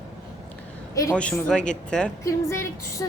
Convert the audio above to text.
Erik Hoşumuza gitti. Kırmızı erik turşusu.